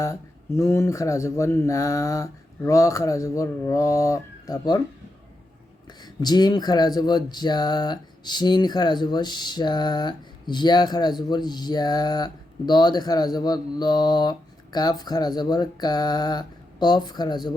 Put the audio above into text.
নুন খারা জবর না, র খারা জবর র, তারপর জিম খারা জবর জা, শিন খারা জবর শা, ইয়া খারা জবর ইয়া, দদ খারা জবর ল, কাফ খারা জবর কা, কফ খারা জবর।